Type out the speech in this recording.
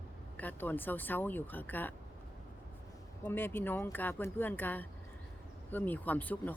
ก็ตอนเช้าๆ อยู่ค่ะ ก็พ่อแม่พี่น้องกะเพื่อนๆ กะเพื่อมีความสุขเนาะ